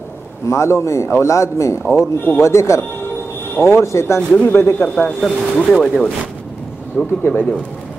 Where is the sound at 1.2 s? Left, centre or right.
Left.